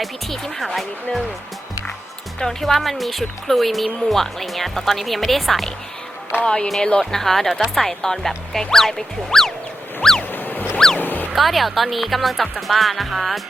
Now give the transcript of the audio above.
พิธีที่มหาลัยนิดนึง ตรงที่ว่ามันมีชุดครุยมีหมวกอะไรเงี้ย แต่ตอนนี้พี่ยังไม่ได้ใส่ ก็อยู่ในรถนะคะ เดี๋ยวจะใส่ตอนแบบใกล้ๆไปถึง ก็เดี๋ยวตอนนี้กำลังจะออกจากบ้านนะคะ